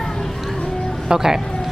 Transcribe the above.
Okay.